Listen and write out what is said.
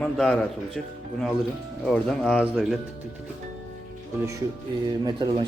Daha rahat olacak. Bunu alırım. Oradan ağızlarıyla tık tık tık tık. Böyle şu metal olan.